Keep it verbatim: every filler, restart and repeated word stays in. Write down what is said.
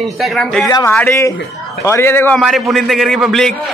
Instagram exam hard ही। और ये देखो हमारे पुनीत नगर की पब्लिक।